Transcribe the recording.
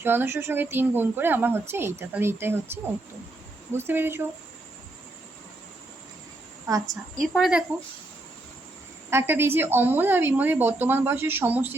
54-র সঙ্গে 3 গুণ করে আমার হচ্ছে এইটা, তাহলে এইটাই হচ্ছে উত্তর। বুঝতে পেরেছো? আচ্ছা, এরপরে দেখো একটা দিয়েছি, অমল আর বিমলের বর্তমান বয়সের সমষ্টি।